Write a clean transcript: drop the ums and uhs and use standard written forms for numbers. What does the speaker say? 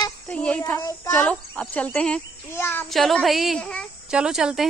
तो यही था, चलो अब चलते हैं। चलो भाई चलो चलते हैं।